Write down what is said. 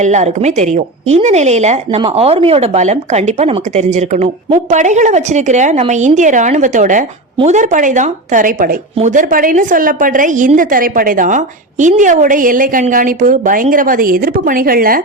எல்லாருக்குமே தெரியும். இந்த நிலையில நம்ம ஆர்மியோட பலம் கண்டிப்பா நமக்கு தெரிஞ்சிருக்கணும். முப்படைகளை வச்சிருக்கிற நம்ம இந்திய ராணுவத்தோட முதற்படை தான் தரைப்படை. முதற்படைன்னு சொல்லப்படுற இந்த தரைப்படை தான் இந்தியாவோட எல்லை கண்காணிப்பு, பயங்கரவாத எதிர்ப்பு பணிகள்ல